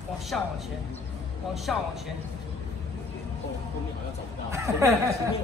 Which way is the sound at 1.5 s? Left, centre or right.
Centre.